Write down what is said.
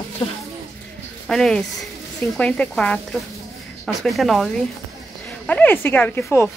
Olha esse, 54. Não, 59. Olha esse, Gabi, que fofo.